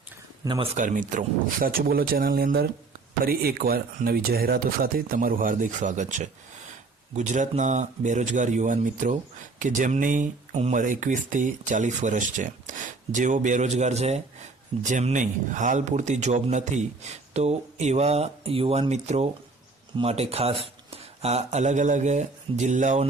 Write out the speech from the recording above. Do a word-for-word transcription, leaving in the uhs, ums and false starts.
નમસ્કાર મિત્રો, સાચું બોલો ચેનલની અંદર ફરી એકવાર નવી જાહેરાતો સાથે તમારું હાર્દિક સ્વાગત છે. ગુજરાતના બેરોજગાર યુવાન મિત્રો કે જેમની ઉંમર એકવીસથી ચાલીસ વર્ષ છે, જેઓ બેરોજગાર છે, જેમની હાલ પૂરતી જોબ નથી, તો એવા યુવાન મિત્રો માટે ખાસ આ અલગ અલગ જિલ્લાઓના.